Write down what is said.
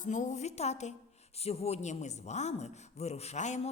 Знову вітати! Сьогодні ми з вами вирушаємо.